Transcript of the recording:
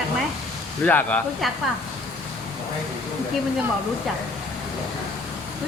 ไหม รู้จักเหรอ รู้จักป่ะ เมื่อกี้มันจะบอกรู้จัก